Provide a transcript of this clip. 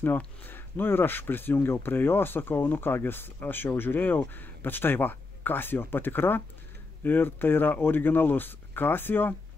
Nu ir aš prisijungiau prie jo, sakau, nu kągis, aš jau žiūrėjau, bet štai va, Casio patikra. Ir tai yra originalus Casio.